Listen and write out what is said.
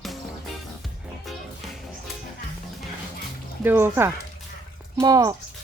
ดูค่ะ หม้อ